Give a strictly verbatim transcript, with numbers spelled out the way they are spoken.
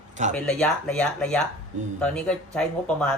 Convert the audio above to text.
ครับ เป็นระยะระยะระยะ อืม ตอนนี้ก็ใช้งบประมาณ